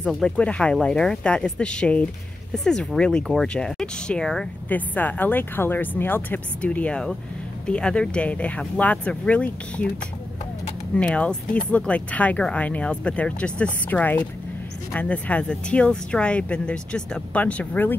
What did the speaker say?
A liquid highlighter. That is the shade. This is really gorgeous. I did share this LA Colors Nail Tip Studio the other day. They have lots of really cute nails. These look like tiger eye nails, but they're just a stripe. And this has a teal stripe, and there's just a bunch of really